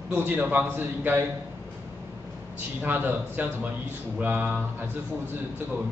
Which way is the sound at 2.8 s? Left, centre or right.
Right.